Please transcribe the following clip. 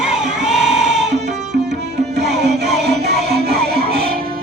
जय जय जय जय हे.